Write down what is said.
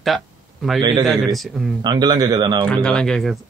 மைல்டா கேட்டுச்சு. அங்கெல்லாம் கேக்குதாண்ணா? அங்கெல்லாம் கேக்குது.